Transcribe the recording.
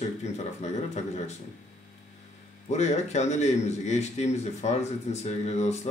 Söktüğün tarafına göre takacaksın. Buraya kendi lehimizi geçtiğimizi farz edin sevgili dostlar.